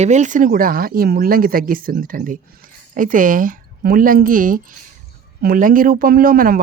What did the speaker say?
లెవెల్స్ని కూడా ఈ ముల్లంగి తగ్గిస్తుందటండి. అయితే ముల్లంగి రూపంలో మనం.